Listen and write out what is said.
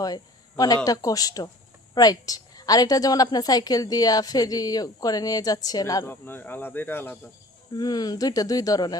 হয়, অনেকটা কষ্ট, রাইট? আর এটা যেমন আপনার সাইকেল দিয়া ফেরি করে নিয়ে যাচ্ছেন, আর আপনার আলাদা, এটা আলাদা। দুইটা দুই ধরনের।